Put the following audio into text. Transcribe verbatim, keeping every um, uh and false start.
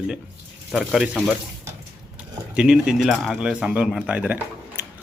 ಇಲ್ಲಿ ತರಕಾರಿ ಸಾಂಬಾರು. ತಿಂಡಿನೂ ತಿಂದಿಲ್ಲ, ಆಗಲೇ ಸಾಂಬಾರು ಮಾಡ್ತಾಯಿದ್ದಾರೆ.